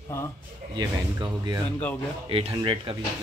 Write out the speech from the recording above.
हाँ। ये वैन का हो गया। वैन का हो गया। 800 का भी।